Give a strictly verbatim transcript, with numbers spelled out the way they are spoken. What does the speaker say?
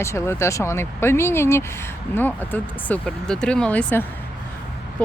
Бачили те, що вони поміняні. Ну, а тут супер, дотрималися.